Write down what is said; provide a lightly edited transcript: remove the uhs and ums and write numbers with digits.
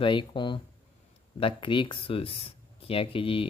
Aí com da Crixus, que é aquele